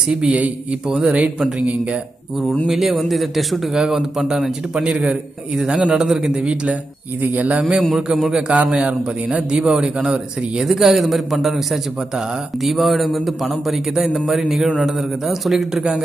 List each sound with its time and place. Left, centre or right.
0.1 s a man's voice: centre
1.6 s a man's voice: right
2.6 s a man's voice: centre
4.8 s a man's voice: right
6.4 s a man's voice: right
7.9 s a man's voice: centre
8.5 s a man's voice: right
10.6 s a man's voice: centre
15.7 s a man's voice: centre